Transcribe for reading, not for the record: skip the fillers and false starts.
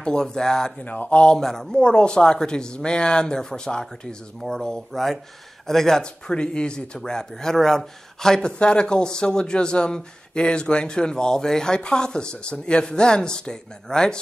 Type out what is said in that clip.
Of that, you know, all men are mortal, Socrates is man, therefore Socrates is mortal, right? I think that's pretty easy to wrap your head around. Hypothetical syllogism is going to involve a hypothesis, an if-then statement, right?